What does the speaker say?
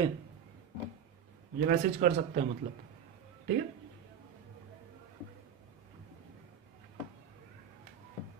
हैं, मुझे मैसेज कर सकते हैं मतलब, ठीक है।